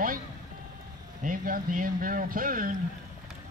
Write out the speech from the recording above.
Point. They've got the end barrel turned.